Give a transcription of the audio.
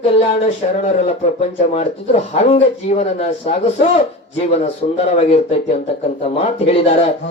ಕಲ್ಯಾಣ ಶರಣರೆಲ್ಲ ಪ್ರಪಂಚ ಮಾಡ್ತಿದ್ರು. ಹಂಗ ಜೀವನನ ಸಾಗಸು, ಜೀವನ ಸುಂದರವಾಗಿರ್ತೈತಿ ಅಂತಕ್ಕಂಥ ಮಾತು ಹೇಳಿದಾರ.